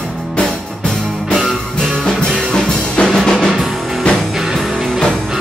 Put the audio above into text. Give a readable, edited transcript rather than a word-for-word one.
(no speech)